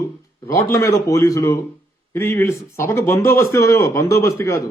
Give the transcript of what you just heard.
రోడ్ల మీద పోలీసులు. ఇది వీళ్ళు సభకు బందోబస్తు కాదు.